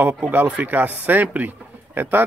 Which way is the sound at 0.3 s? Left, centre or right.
Right.